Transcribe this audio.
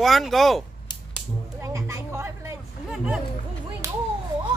One go. ដៃខឲ្យភ្លេច។